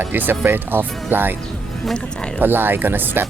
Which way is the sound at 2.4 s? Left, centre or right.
Right.